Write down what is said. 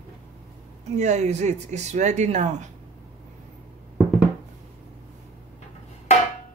Here is it. It's ready now.